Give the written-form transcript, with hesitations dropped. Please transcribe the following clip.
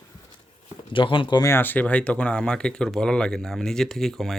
যখন কমে আসে ভাই তখন আমাকে কেউ বলা লাগে না, আমি নিজে থেকেই কমাই।